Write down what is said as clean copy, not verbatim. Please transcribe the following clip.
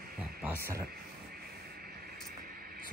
Pasara.